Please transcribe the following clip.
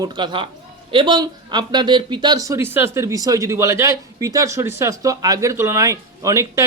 মোট কথা। এবং আপনাদের পিতার শরীর স্বাস্থ্যের বিষয় যদি বলা যায়, পিতার শরীর স্বাস্থ্য আগের তুলনায় অনেকটাই।